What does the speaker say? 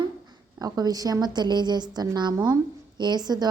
ఒక విషయము తెలియజేస్తున్నాము. యేసు.